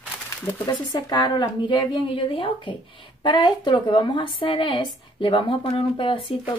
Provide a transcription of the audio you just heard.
Después que se secaron, las miré bien y yo dije, ok, para esto lo que vamos a hacer es, le vamos a poner un pedacito.